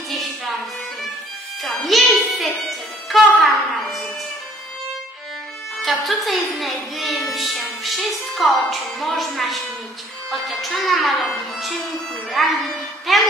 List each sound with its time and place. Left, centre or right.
0.1 s music: centre
1.6 s a woman's voice: centre
2.4 s music: centre
5.8 s speech: centre
7.3 s music: centre
8.6 s speech: centre